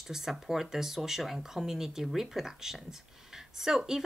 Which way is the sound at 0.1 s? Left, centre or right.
Centre.